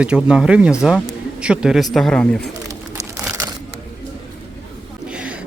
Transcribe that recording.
1 гривня за 400 грамів.